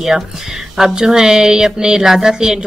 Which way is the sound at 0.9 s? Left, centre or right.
Centre.